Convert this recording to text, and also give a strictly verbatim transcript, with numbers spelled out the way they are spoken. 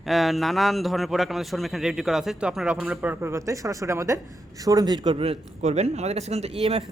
নানান ধরনের প্রোডাক্ট আমাদের শোরুম এখানে রেডি করা আছে। তো আপনারা অফার মূল্যে প্রোডাক্ট করতে সরাসরি আমাদের শোরুম ভিজিট করবেন। আমাদের কাছে কিন্তু ইএমআই।